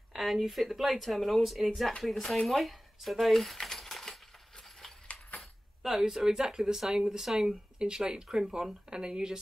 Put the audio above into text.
And you fit the blade terminals in exactly the same way. So those are exactly the same with the same insulated crimp on, and then you just